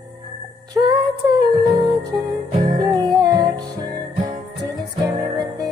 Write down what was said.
Try to imagine your reaction. Didn't scare me when.